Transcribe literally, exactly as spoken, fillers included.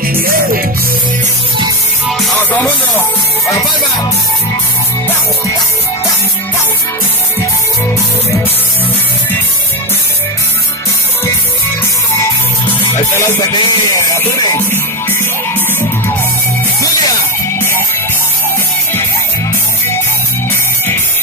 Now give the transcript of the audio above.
Vamos, todo el mundo, a la palma. Ahí está la U P T, Apure. Zulia.